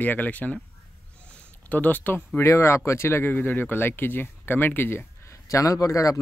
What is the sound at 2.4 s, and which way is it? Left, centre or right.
Speech, left.